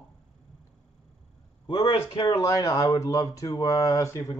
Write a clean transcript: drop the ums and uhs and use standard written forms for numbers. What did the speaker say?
Whoever has Carolina, I would love to see if we can.